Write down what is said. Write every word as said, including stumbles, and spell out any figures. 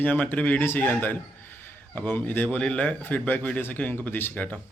ഞാൻ മറ്റൊരു വീഡിയോ ചെയ്യാം എന്തായാലും. അപ്പം ഇതേപോലെയുള്ള ഫീഡ്ബാക്ക് വീഡിയോസൊക്കെ നിങ്ങൾക്ക് പ്രതീക്ഷിക്കാം കേട്ടോ.